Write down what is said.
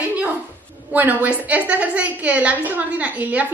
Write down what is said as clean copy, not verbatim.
Cariño. Bueno, pues este jersey que la ha visto Martina y le ha